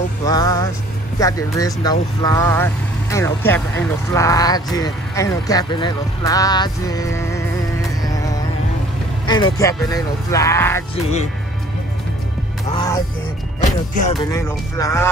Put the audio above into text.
Flies. Got the wrist, no fly. Ain't no capping, ain't no flying. Ain't no capping, ain't no flying. Ain't no capping, ain't no flying. Ah, yeah. Ain't no capping, ain't no fly.